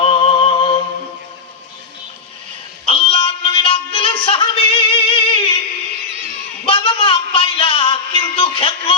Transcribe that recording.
আল্লাহ নবী ডাক দিলেন, সাহাবী, বাবা মা পাইলা কিন্তু খেদমত।